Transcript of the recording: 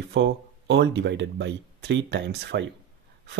4 all divided by 3 times 5.